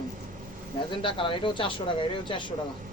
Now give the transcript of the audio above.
Magenta colour, এটাও 400 টাকা, এটাও 400 টাকা।